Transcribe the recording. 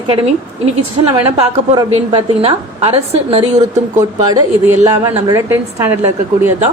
Academy. இன்னைக்கு session நம்ம என்ன பார்க்க போறோம் அப்படின்னு பார்த்தீங்கன்னா, அரசு நெறியுறுத்தும் கோட்பாடு. இது எல்லாமே நம்மளோட 10th ஸ்டாண்டர்ட்ல இருக்கக்கூடியதான்.